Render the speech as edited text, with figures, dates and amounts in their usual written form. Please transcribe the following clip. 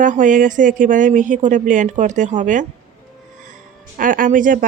হয়ে গেছে, একেবারে মিহি করে ব্লেন্ড করতে হবে। আর আমি যে